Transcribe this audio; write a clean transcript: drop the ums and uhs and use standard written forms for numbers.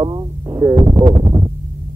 ש.